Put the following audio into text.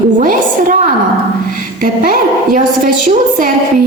Увесь ранок. Тепер я освячу церкві.